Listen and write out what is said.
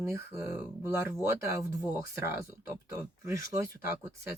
У них була рвота вдвох зразу. Тобто прийшлось отак от все.